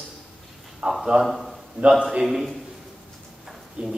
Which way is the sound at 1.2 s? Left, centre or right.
Centre.